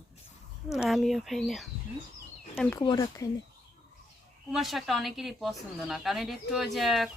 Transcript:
আমিও খাই না, আমি কুমড়া খাই না। কুমার শাকটা অনেকেরই পছন্দ না, কারণ এটা একটু ওই যে।